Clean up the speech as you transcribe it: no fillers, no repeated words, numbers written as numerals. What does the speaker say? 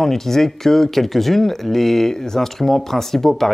En utiliser que quelques-unes. Les instruments principaux, par